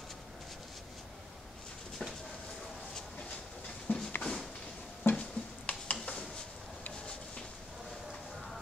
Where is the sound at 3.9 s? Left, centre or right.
Left.